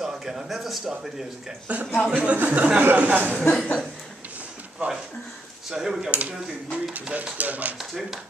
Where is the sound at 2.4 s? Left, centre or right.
Right.